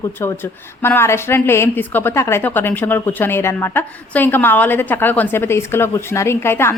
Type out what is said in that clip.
కూర్చోవచ్చు. మనం ఆ రెస్టారెంట్లో ఏం తీసుకోకపోతే అక్కడైతే ఒక నిమిషం కూడా కూర్చొని అనమాట. సో ఇంకా మా వాళ్ళు అయితే చక్కగా కొంతసేపు అయితే ఇసుకలో కూర్చున్నారు. ఇంకా అయితే.